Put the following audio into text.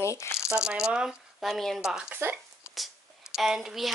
But my mom let me unbox it. And we